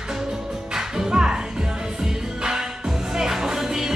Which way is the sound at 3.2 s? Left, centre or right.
Centre.